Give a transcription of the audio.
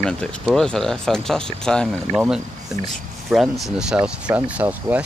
Explorers had a fantastic time at the moment in France, in the south of France, southwest.